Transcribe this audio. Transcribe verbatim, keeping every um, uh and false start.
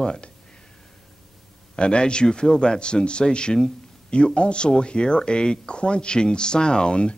And as you feel that sensation, you also hear a crunching sound.